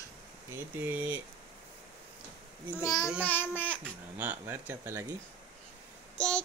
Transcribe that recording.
Dede. Dede itu ya. Mama. Mama, baru siapa lagi?